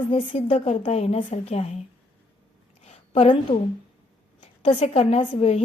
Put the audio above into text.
सिद्ध करता येण्यासारखे आहे. परंतु तसे करण्यास वेळही.